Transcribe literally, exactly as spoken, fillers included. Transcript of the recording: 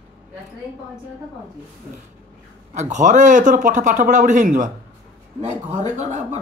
ରାତିରେ ହିଁ ପହଞ୍ଚିବା କଥା ପହଞ୍ଚିବେ। ଆଉ ଘରେ ଏଥର ପାଠ ପାଠ ପଢ଼ାପଢ଼ି ହେଇନି ଜମା? ନାଇଁ, ଘରେ କ'ଣ।